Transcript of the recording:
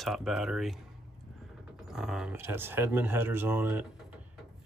Top battery. It has Hedman headers on it.